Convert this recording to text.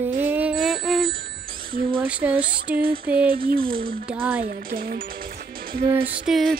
You are so stupid, you will die again. You are stupid.